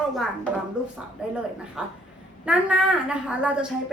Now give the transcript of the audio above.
วางตามรูปเสาได้เลยนะคะ ด้านหน้านะคะเราจะใช้